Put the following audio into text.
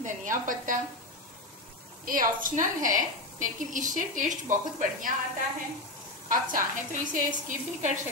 धनिया पत्ता। ये ऑप्शनल है, लेकिन इससे टेस्ट बहुत बढ़िया आता है। आप चाहें तो इसे स्किप भी कर सकते।